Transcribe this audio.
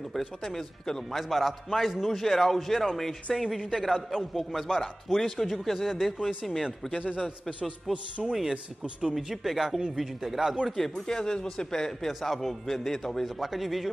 O preço, ou até mesmo ficando mais barato, mas no geral, geralmente, sem vídeo integrado é um pouco mais barato. Por isso que eu digo que às vezes é desconhecimento, porque às vezes as pessoas possuem esse costume de pegar com um vídeo integrado. Por quê? Porque às vezes você pensa, ah, vou vender talvez a placa de vídeo e